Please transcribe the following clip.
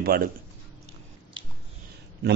பாடு.